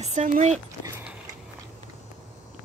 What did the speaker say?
Sunlight.